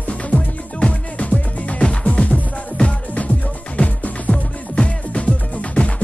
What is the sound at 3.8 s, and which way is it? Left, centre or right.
Music, left.